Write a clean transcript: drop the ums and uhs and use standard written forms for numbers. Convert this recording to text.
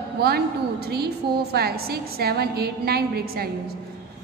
1, 2, 3, 4, 5, 6, 7, 8, 9 bricks are used.